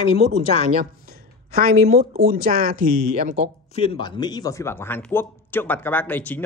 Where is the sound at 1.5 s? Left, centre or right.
Right.